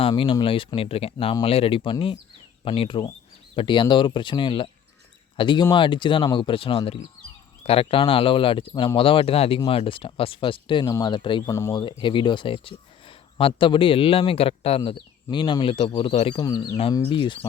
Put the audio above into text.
மீன் அமிலம் யூஸ் பண்ணிகிட்ருக்கேன். நாமளே ரெடி பண்ணி பண்ணிகிட்ருக்கோம். பட் எந்த ஒரு பிரச்சனையும் இல்லை. அதிகமாக அடித்து தான் நமக்கு பிரச்சனை வந்திருக்கு. கரெக்டான அளவில் அடிச்சு நான் மொதல் வாட்டி தான் அதிகமாக அடிச்சிட்டேன். ஃபஸ்ட்டு நம்ம அதை ட்ரை பண்ணும்போது ஹெவி டோஸ் ஆயிடுச்சு. மற்றபடி எல்லாமே கரெக்டாக இருந்தது. மீன் அமிலத்தை பொறுத்த வரைக்கும் நம்பி யூஸ்.